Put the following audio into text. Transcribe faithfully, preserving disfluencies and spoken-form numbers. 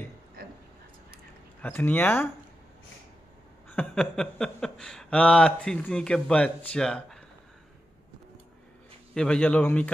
हथनिया हथनी के बच्चा। ये भैया लोग हम।